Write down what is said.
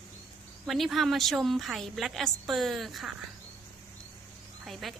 วันนี้พามาชมไผ่ Black Asper ค่ะ ไผ่ Black